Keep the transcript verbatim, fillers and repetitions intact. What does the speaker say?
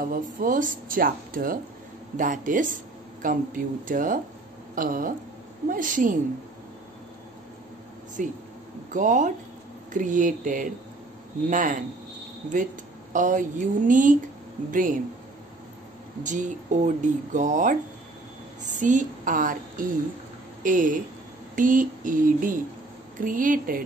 Our first chapter, that is Computer, a Machine. See, God created man with a unique brain. G O D God, C R E A T E D created.